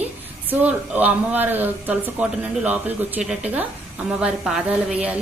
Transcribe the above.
So అమ్మవారు తులసి కోట నుండి లోపలికి వచ్చేటట్టుగా అమ్మవారి పాదాలు వేయాలి.